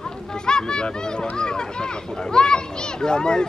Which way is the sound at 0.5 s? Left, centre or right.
Left.